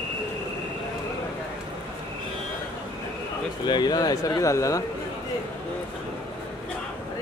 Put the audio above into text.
तुला गेला ना, यासारखी झालं ना.